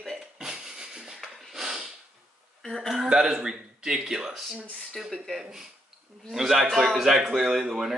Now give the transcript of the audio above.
That is ridiculous. It's stupid good. Is that clear? Is that clearly the winner?